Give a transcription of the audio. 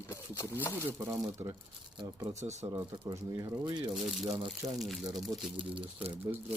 Супер не буде, параметри процесора також не ігровий, але для навчання, для роботи буде достатньо. Без.